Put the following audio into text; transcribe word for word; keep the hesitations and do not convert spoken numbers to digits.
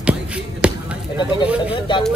Coi chừng, coi chừng, đừng lên trên.